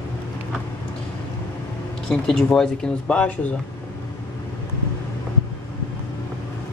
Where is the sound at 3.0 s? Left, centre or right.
Centre.